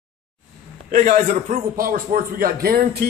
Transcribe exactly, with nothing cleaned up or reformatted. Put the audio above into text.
Hey guys, at Approval Power Sports, we got guaranteed.